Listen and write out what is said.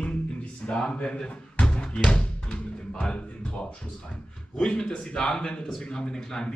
In die Zidane-Wende und gehen eben mit dem Ball in den Torabschluss rein. Ruhig mit der Zidane-Wende, deswegen haben wir den kleinen